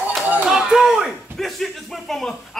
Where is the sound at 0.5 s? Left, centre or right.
Centre.